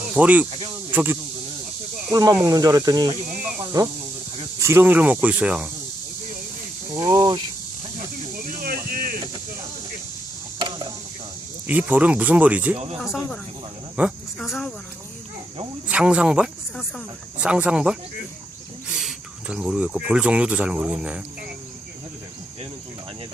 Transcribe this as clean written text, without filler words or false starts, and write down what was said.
벌이 저기 꿀만 먹는 줄 알았더니 어? 지렁이를 먹고 있어요. 이 벌은 무슨 벌이지? 쌍쌍벌 아니에요? 어? 쌍쌍벌 아니에요? 상상벌? 쌍쌍벌. 쌍쌍벌? 잘 모르겠고 벌 종류도 잘 모르겠네.